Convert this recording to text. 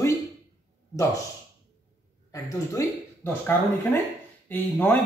2 10, 1 10 2 10, কারণ এখানে এই 9।